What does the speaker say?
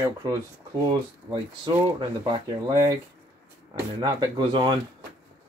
Velcro's closed like so, around the back of your leg, and then that bit goes on.